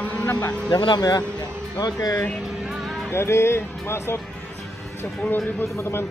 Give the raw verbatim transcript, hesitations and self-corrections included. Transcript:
enam, Pak. Jam enam ya? Oke. Jadi masuk sepuluh ribu teman-teman.